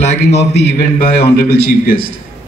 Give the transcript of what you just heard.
Flagging off the event by Honorable Chief Guest.